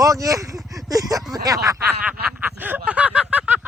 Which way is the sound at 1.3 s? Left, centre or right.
Right.